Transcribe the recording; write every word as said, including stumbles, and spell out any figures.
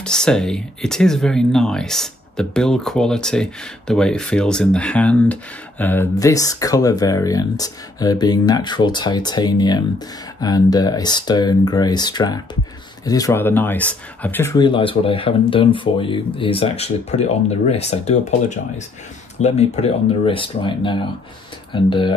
To say, it is very nice. The build quality, the way it feels in the hand, uh, this color variant uh, being natural titanium and uh, a stone grey strap. It is rather nice. I've just realized what I haven't done for you is actually put it on the wrist. I do apologize. Let me put it on the wrist right now and uh,